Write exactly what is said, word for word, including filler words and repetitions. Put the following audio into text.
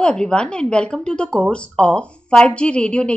Everyone and welcome to the course of five G Radio.